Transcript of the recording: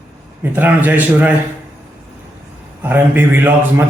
मित्रांनो, जय शिवराय. RMP व्लॉग्समध्ये.